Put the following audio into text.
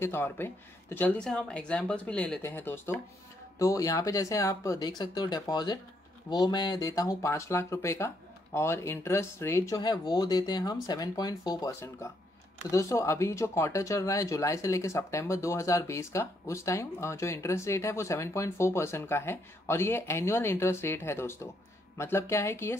के तौर पे। तो जल्दी से हम एग्जाम्पल्स भी ले लेते हैं दोस्तों। तो यहाँ पे जैसे आप देख सकते हो डिपॉजिट वो मैं देता हूँ 5 लाख रुपए का और इंटरेस्ट रेट जो है वो देते हैं हम 7.4% का। तो दोस्तों अभी जो क्वार्टर चल रहा है जुलाई से लेकर सितंबर 2020 का, उस टाइम जो इंटरेस्ट रेट है वो 7.4% का है और ये annual interest rate है दोस्तों। मतलब क्या है कि ये